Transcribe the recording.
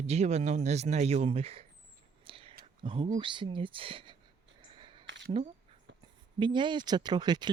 Несподівано незнайомих. Гусениць. Ну, міняється трохи.